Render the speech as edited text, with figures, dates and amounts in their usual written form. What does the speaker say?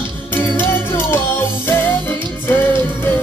Nimejua umenitendea.